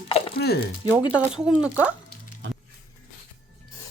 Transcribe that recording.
그래. 여기다가 소금 넣을까?